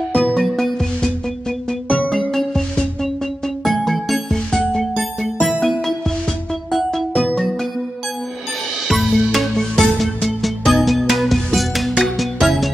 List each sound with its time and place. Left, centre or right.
0.1 s music: centre
1.7 s music: left
2.0 s music: centre
8.8 s music: centre